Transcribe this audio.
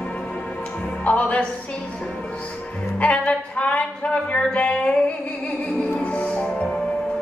All the seasons and the times of your days.